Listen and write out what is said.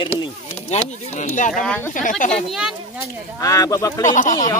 Nyanyi dulu lah. Dapat nyanyian. Ah, buah-buah kelindi, ya.